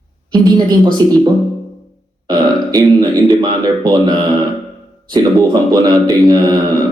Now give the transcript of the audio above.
Hindi naging positibo? In the manner po na sinubukan po nating